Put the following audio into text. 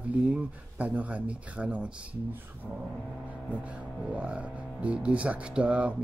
Panoramique ralenti, souvent. Des acteurs.